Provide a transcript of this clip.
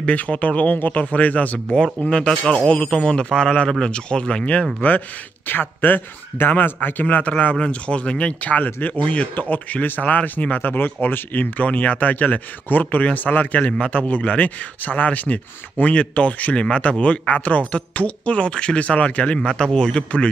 5 qatorda 10 qator frezasi bor. Undan tashqari oldi tomonda faralari bilan jihozlangan va katta Damas akkumulyatorlari bilan jihozlangan kalitli 17 ot kuchli солярочный motoblok olish imkoniyati akalar. Ko'rib turgan solarkali motobloklaring солярочный 17 ot kuchli motoblok, atrofda 9 ot kuchli solarkali motoblokni puli.